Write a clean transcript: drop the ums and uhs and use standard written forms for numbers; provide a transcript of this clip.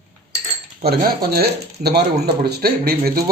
பாருங்கள், கொஞ்சம் இந்த மாதிரி உருண்டை பிடிச்சிட்டு இப்படி மெதுவாக.